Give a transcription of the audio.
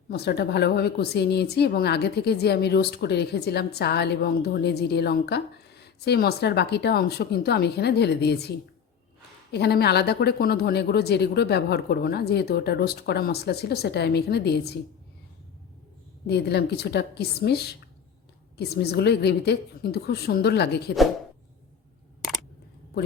মশলাটা ভালোভাবে কষিয়ে নিয়েছি এবং আগে থেকে যে আমি রোস্ট করে রেখেছিলাম চাল এবং ধনে জিরে লঙ্কা, সেই মশলার বাকিটা অংশ কিন্তু আমি এখানে ঢেলে দিয়েছি। এখানে আমি আলাদা করে কোনো ধনে গুঁড়ো জিরে গুঁড়ো ব্যবহার করব না, যেহেতু ওটা রোস্ট করা মশলা ছিল সেটা আমি এখানে দিয়েছি। দিয়ে দিলাম কিছুটা কিশমিশ। কিশমিশগুলো এই গ্রেভিতে কিন্তু খুব সুন্দর লাগে খেতে।